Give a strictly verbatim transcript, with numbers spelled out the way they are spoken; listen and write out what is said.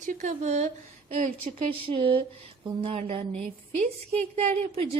Ölçü kabı, ölçü kaşığı. Bunlarla nefis kekler yapacağım.